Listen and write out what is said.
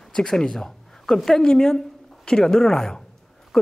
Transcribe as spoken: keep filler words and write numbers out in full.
직선이죠. 그럼 당기면 길이가 늘어나요.